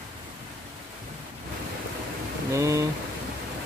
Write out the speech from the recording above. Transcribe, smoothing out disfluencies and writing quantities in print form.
Ini.